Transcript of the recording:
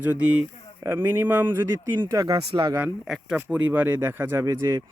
যদি মিনিমাম যদি 3টা গাছ লাগান একটা পরিবারে, দেখা যাবে যে।